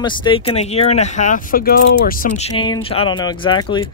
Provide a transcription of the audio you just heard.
Mistaken, a year and a half ago or some change, I don't know exactly.